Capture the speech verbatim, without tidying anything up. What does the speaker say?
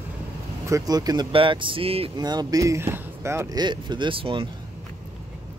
Quick look in the back seat, and that'll be about it for this one.